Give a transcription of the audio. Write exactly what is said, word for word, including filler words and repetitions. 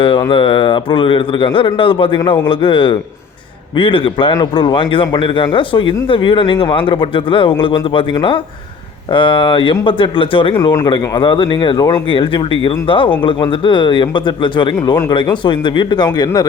அந்த அப்ரூவல் எடுத்திருக்காங்க. ரெண்டாவது பார்த்தீங்கன்னா உங்களுக்கு வீடுக்கு பிளான் அப்ரூவல் வாங்கி தான் பண்ணியிருக்காங்க. ஸோ இந்த வீடை நீங்கள் வாங்குற பட்சத்தில் உங்களுக்கு வந்து பார்த்தீங்கன்னா எண்பத்தெட்டு லட்சம் வரைக்கும் லோன் கிடைக்கும். அதாவது நீங்கள் லோனுக்கு எலிஜிபிலிட்டி இருந்தால் உங்களுக்கு வந்துட்டு எண்பத்தெட்டு லட்சம் வரைக்கும் லோன் கிடைக்கும். ஸோ இந்த வீட்டுக்கு அவங்க என்ன